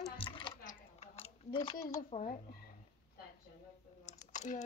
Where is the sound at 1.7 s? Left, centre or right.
Left.